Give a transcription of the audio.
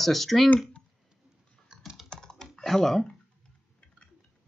So string hello.